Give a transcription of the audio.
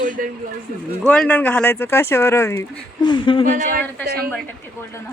Golden घालायचं कशावर बी. 100% golden.